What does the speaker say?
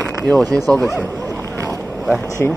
因为我先收个钱，来，请。